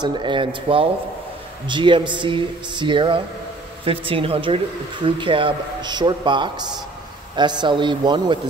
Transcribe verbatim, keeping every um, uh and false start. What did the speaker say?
twelve G M C Sierra fifteen hundred Crew Cab Short Box S L E one with the